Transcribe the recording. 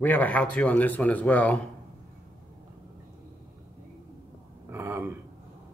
We have a how-to on this one as well.